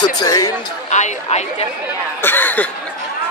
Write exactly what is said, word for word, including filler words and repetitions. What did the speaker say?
Entertained? I, I definitely am.